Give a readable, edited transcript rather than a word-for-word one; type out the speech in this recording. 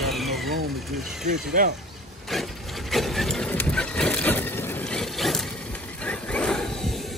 Got enough room to just stretch it out.